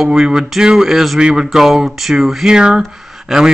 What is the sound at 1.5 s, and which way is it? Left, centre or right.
Speech, centre.